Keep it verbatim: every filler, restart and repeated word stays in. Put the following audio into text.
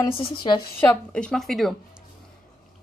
Es ist nicht live. Ich, hab, ich mach Video.